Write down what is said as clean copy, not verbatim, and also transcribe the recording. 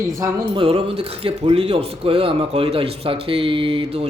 이상은 뭐 여러분들 크게 볼 일이 없을 거예요. 아마 거의 다 24K도.